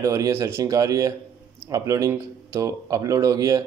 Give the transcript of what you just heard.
हो रही है, सर्चिंग कर रही है, अपलोडिंग, तो अपलोड हो गया है।